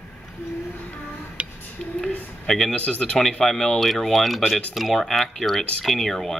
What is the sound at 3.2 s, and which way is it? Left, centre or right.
Speech, centre.